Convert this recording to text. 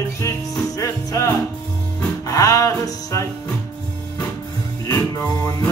Keeps it out of sight. You know.